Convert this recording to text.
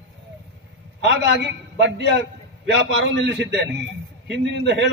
ಹಾಗಾಗಿ ಬಡ್ಡಿಯ ವ್ಯಾಪಾರವನ್ನು ನಿಲ್ಲಿಸಿದ್ದೇನೆ. ಹಿಂದಿನಿಂದ ಹೇಳುವ.